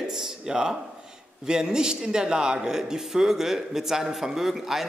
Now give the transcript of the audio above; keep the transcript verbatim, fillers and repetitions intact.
Ja, wäre nicht in der Lage, die Vögel mit seinem Vermögen ein